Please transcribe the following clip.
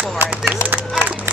This is